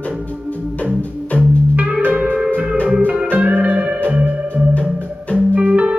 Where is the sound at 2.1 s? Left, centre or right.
Right.